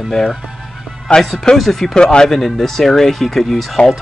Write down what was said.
In there. I suppose if you put Ivan in this area, he could use Halt.